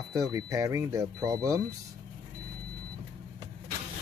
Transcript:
After repairing the problems.